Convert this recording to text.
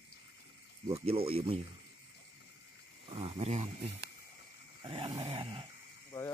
2 kilo ieu mah ya. Ah, merean. Merean, merean.